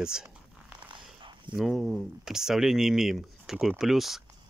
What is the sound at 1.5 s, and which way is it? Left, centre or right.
Speech, centre.